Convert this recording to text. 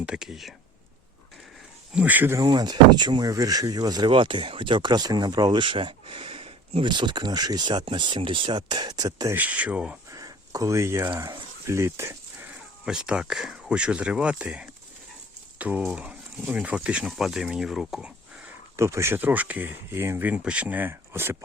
Такий. Ну, ще один момент, чому я вирішив його зривати, хоча окрас він набрав лише, ну, відсотків на 60, на 70, це те, що коли я плід ось так хочу зривати, то, ну, він фактично падає мені в руку. Тобто ще трошки, і він почне осипатися.